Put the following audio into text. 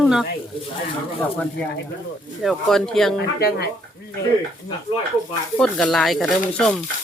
เนาะ แล้วก่อนเที่ยง คนกันหลายค่ะท่านผู้ชม